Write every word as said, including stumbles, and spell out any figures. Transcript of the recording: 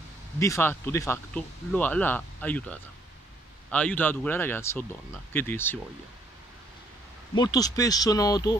Di fatto, de facto, lo ha, l'ha aiutata. Ha aiutato quella ragazza o donna, che dir si voglia. Molto spesso noto